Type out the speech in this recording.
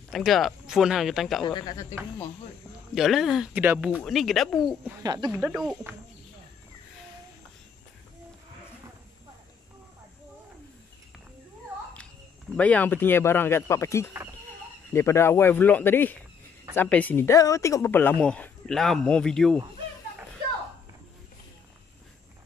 Tangkap phone hang ke tangkap kot. Tangkap satu rumah kot. Yalah, gedabuk ni gedabuk. Hak tu gedaduk. Bayang pentingnya barang kat tempat parking. Daripada awal vlog tadi sampai sini dah tengok berapa lama. Lama video.